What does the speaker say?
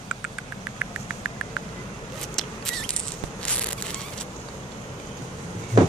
We have